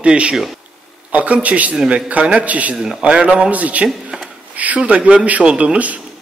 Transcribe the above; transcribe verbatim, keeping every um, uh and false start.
Değişiyor. Akım çeşidini ve kaynak çeşidini ayarlamamız için şurada görmüş olduğumuz